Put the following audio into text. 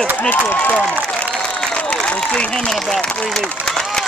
Smithfield Sherman. We'll see him in about 3 weeks.